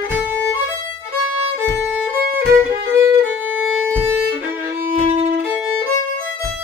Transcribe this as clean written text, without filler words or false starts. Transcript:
(no speech)